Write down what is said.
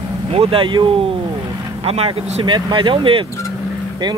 Muda aí a marca do cimento, mas é o mesmo. Tem